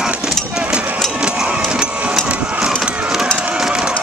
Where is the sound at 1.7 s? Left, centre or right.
Centre.